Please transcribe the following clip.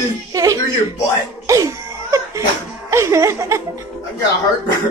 Through your butt. I got heartburn.